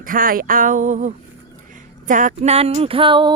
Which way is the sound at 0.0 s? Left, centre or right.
Right.